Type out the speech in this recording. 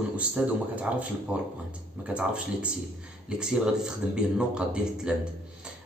أستاذ وما كتعرفش ال PowerPoint، ما كتعرفش l'Excel. l'Excel غادي تخدم به النقط ديال التلاميذ.